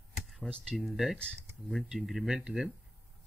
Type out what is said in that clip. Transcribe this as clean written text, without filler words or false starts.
First index, I'm going to increment them.